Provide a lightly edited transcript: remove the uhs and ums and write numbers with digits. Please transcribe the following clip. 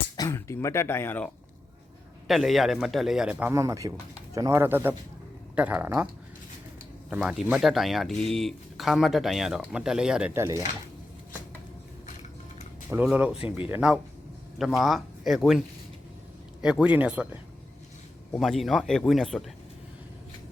ဒီမတက်တိုင်ကတော့တက်လဲရတယ်မတက်လဲရတယ်ဘာမှမဖြစ်ဘူး။ကျွန်တော်ကတော့တက်တက်တက်ထားတာနော်ဒီမှာဒီမတက်တိုင်ကဒီခါမတက်တိုင်ကတော့မတက်လဲရတယ်တက်လဲရတယ်ဘလို့လို့လို့အဆင်ပြေတယ်နောက်ဒီမှာအဲကွင်းအဲကွင်းတွေနဲ့ဆွတ်တယ်ဟိုမှာကြည့်နော်အဲကွင်းနဲ့ဆွတ်တယ်။